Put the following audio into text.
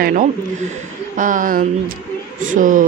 So.